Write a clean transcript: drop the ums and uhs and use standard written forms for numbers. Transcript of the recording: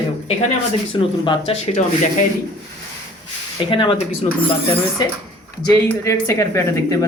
এখানে আমাদের কিছু নতুন বাচ্চা, সেটাও আমি দেখাই দিই। এখানে আমাদের কিছু নতুন বাচ্চা রয়েছে। যেই রেড সেকার পেয়ারটা দেখতে পাচ্ছেন।